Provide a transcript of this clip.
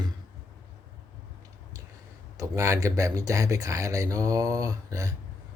ตกงานกันแบบนี้จะให้ไปขายอะไรเนาะนะ